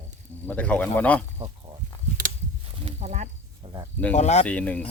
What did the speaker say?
มันจะเข้ากันบ่เนาะ พ่อขอด ขอรัด ขอรัด 141